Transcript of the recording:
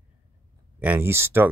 And he's stuck.